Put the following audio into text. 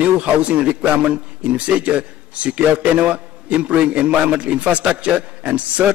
New housing requirement in secure tenure, improving environmental infrastructure, and